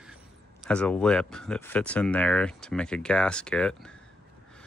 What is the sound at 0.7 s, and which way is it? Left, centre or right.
Speech, centre.